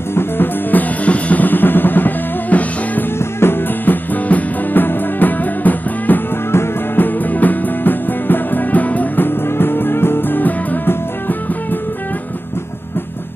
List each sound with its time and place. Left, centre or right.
0.1 s drum: left